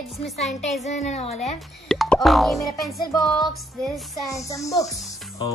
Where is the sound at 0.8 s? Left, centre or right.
Centre.